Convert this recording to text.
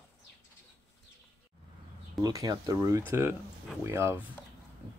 Looking at the router, we have